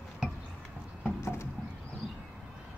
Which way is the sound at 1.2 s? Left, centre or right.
Left.